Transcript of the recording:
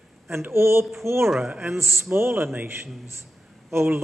And all poorer and smaller nations, O